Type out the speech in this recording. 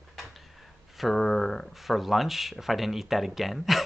For lunch if I didn't eat that again.